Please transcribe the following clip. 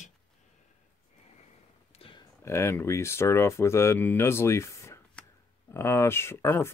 And we start off with a Nuzleaf. Armor